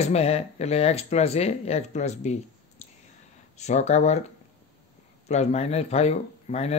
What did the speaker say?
में है, એટલે x plus a x plus b, 100 का वर्ग plus -5 minus.